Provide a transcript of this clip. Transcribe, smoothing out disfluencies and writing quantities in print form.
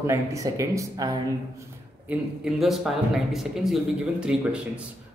90 seconds, and in the span of 90 seconds you'll be given three questions.